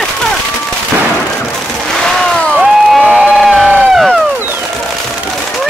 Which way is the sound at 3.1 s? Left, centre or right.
Centre.